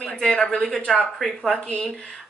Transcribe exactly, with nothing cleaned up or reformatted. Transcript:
We did a really good job pre-plucking.